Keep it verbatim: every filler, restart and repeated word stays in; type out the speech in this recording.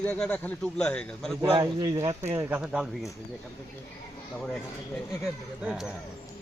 জায়গাটা খালি টুবলা হয়ে গেছে, মানে এই জায়গা- এই জায়গা থেকে গাছের ডাল ভেঙেছে, যে এখান থেকে, তারপরে এখান থেকে। এখান থেকে, তাই তো? হ্যাঁ, হ্যাঁ।